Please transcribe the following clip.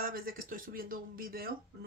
Cada vez de que estoy subiendo un video.